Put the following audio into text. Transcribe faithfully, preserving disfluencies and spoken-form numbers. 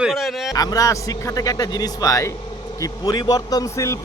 আমরা শিক্ষা থেকে একটা জিনিস পাই কি, পরিবর্তনশীল।